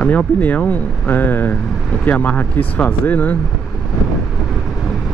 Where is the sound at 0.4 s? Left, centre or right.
Centre.